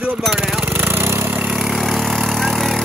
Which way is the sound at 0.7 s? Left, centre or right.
Right.